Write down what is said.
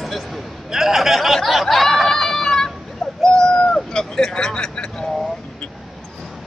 Let's do it.